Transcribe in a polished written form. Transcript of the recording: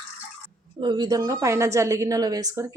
ఈ విధంగా పైన జల్లి గిన్నెలో వేసుకొని.